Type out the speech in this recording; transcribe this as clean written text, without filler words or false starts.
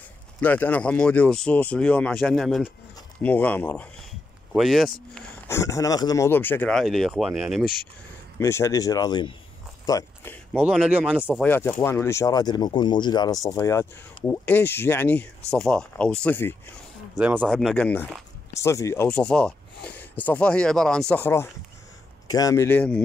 طلعت أنا وحمودي والصوص اليوم عشان نعمل مغامرة. كويس؟ أنا ماخذ الموضوع بشكل عائلي يا اخوان، يعني مش هالشيء العظيم. طيب موضوعنا اليوم عن الصفايات يا اخوان، والاشارات اللي بتكون موجودة على الصفايات، وايش يعني صفاة أو صفي، زي ما صاحبنا قلنا صفي أو صفاة. الصفاة هي عبارة عن صخرة كاملة.